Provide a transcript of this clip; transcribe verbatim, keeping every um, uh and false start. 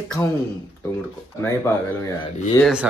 खाऊं तो मुझको मैं ही पागल हूँ यार। ये।